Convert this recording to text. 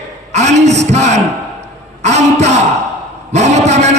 Anis Khan, Amta, Mamata.